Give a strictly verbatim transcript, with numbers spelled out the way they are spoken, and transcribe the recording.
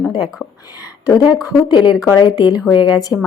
দেখো তো দেখো তেলের কড়াই তেল হয়ে গেছে।